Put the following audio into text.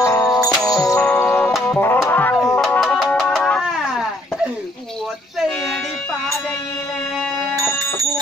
ஒத்தையடி பாதையிலே.